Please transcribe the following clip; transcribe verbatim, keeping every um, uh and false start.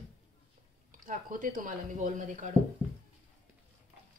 दाखवते तुम्हाला मी बाउलमध्ये काढून.